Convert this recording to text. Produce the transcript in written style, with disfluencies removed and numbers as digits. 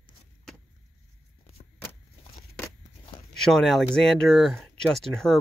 Shaun Alexander, Justin Herbert.